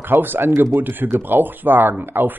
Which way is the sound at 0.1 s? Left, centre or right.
Right.